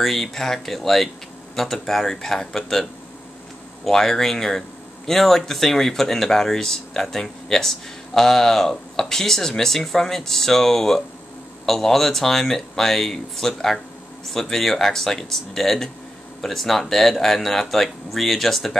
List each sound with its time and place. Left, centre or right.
0.0 s speech: centre